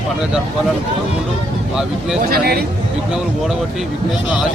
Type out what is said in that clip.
పండుగ జరుపుకోవాలని కోరుకుంటూ ఆ విఘ్నేశ్వరుని విఘ్నములు ఓడగొట్టి విఘ్నేశ్వరుని.